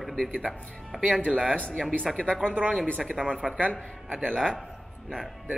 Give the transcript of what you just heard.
Ke diri kita. Tapi yang jelas, yang bisa kita kontrol, yang bisa kita manfaatkan adalah, nah,